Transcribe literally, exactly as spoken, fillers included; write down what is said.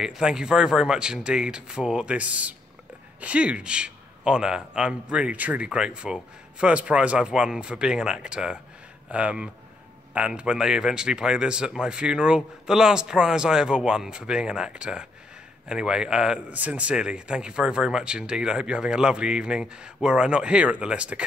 Thank you very, very much indeed for this huge honour. I'm really, truly grateful. First prize I've won for being an actor. Um, and when they eventually play this at my funeral, the last prize I ever won for being an actor. Anyway, uh, sincerely, thank you very, very much indeed. I hope you're having a lovely evening. Were I not here at the Leicester